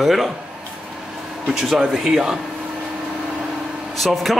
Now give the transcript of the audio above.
Inverter, which is over here. So I've come